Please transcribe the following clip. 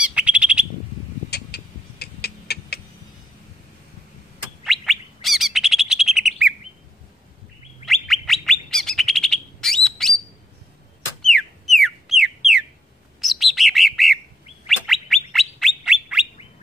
(no speech)